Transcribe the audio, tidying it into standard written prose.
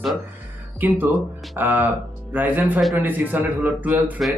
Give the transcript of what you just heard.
কিন্তু Ryzen 5 2600 হলো 12 thread.